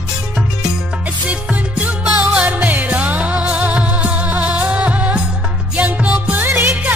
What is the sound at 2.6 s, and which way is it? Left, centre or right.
Music, right.